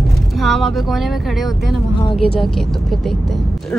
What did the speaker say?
हाँ वहाँ पे कोने में खड़े होते हैं ना, वहाँ आगे जाके तो फिर देखते हैं।